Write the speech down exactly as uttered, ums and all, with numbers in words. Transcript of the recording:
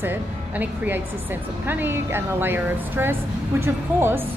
And it creates this sense of panic and a layer of stress, which of course